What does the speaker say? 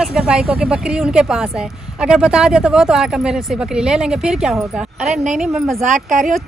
असगर भाई को कि बकरी उनके पास है, अगर बता दिया तो वो तो आकर मेरे से बकरी ले लेंगे, फिर क्या होगा। अरे नहीं नहीं, मैं मजाक कर रही हूँ।